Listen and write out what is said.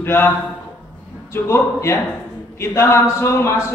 Sudah cukup ya. Kita langsung masuk.